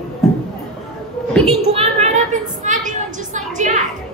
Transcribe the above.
You can climb right up and slide down just like Jack.